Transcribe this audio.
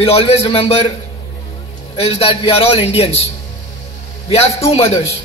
We'll always remember is that we are all Indians. We have two mothers.